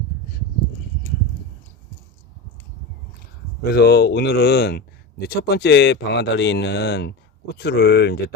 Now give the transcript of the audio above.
그래서 오늘은 이제 첫 번째 방아다리에 있는 고추를 이제